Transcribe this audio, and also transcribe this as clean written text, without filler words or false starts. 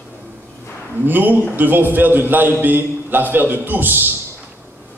Nous devons faire de l'AIB l'affaire de tous.